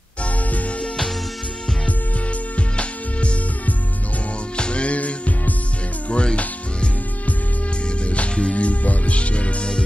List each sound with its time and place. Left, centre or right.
0.2 s music: left
2.8 s music: left
4.6 s music: left
8.0 s music: left